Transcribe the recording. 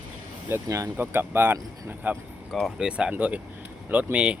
เลิกงานก็กลับบ้านนะครับ ก็โดยสารโดย รถเมล์